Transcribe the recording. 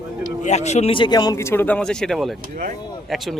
100-র নিচে কেমন কি ছোট দাম আছে সেটা বলেন। 100।